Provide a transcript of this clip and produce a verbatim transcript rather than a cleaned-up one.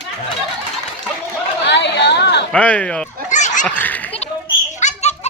Ay, oh.